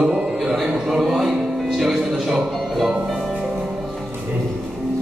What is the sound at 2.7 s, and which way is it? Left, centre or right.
Music, centre.